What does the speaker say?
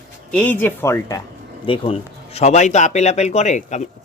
এই যে ফলটা দেখুন, সবাই তো আপেল আপেল করে।